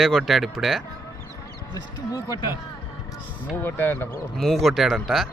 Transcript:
కొట్టాడు ఇప్పుడే. మూవ్ కొట్టాడంట.